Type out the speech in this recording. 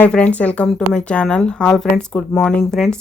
Hi friends, welcome to my channel. All friends, good morning friends.